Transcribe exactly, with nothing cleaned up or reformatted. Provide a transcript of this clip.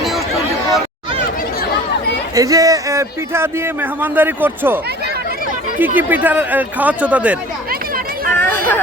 এই যে আহ, পিঠা দিয়ে মেহমানদারি করছো, কি কি পিঠা আহ, খাওয়াচ্ছ তাদের?